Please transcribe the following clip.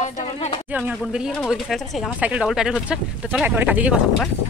যে আমি আর বোন বেরিয়ে গেলাম, ওইদিকে সাইকেল চালাচ্ছে, আমার cycle double pedal হচ্ছে। তো চলো একেবারে কাজে গিয়ে কথা বলবো।